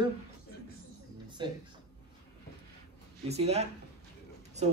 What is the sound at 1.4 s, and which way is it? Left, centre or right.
Speech, centre.